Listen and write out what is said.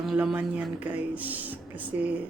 Laman yan, guys. Kasi